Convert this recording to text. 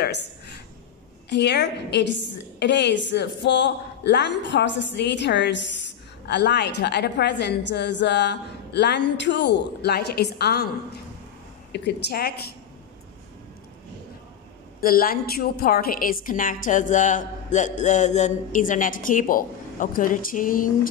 Here it is for LAN port status light. At present, the LAN 2 light is on. You could check. The LAN 2 port is connected the Ethernet cable. I could change.